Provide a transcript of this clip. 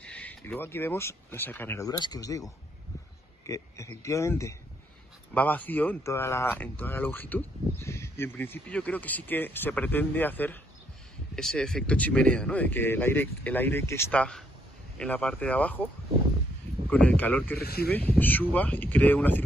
Y luego aquí vemos las acanaladuras que os digo, que efectivamente va vacío en toda la longitud, y en principio yo creo que sí que se pretende hacer ese efecto chimenea, ¿no? De que el aire que está en la parte de abajo, con el calor que recibe, suba y cree una